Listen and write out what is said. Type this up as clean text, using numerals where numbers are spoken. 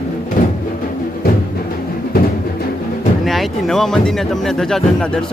અને અહીંથી નવા મંદિરને તમને ધજાદંડના દર્શન.